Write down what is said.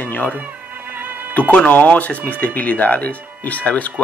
Señor, tú conoces mis debilidades y sabes